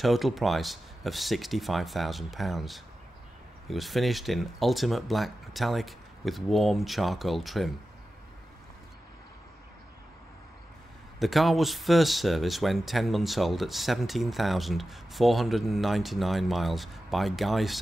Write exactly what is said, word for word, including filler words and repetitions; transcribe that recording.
Total price of sixty-five thousand pounds. It was finished in ultimate black metallic with warm charcoal trim. The car was first serviced when ten months old at seventeen thousand four hundred ninety-nine miles by Guy.